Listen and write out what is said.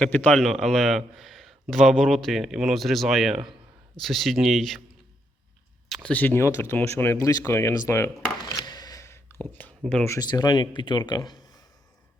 Капітально, але два обороти, і воно зрізає сусідній отвір, тому що вони близько, я не знаю. От, беру шестигранник, п'ятерка.